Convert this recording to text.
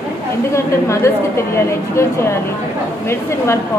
ఎందుకంటే మదర్స్కి తెలియాలి, ఎడ్యుకేట్ చేయాలి, మెడిసిన్ వాళ్ళు.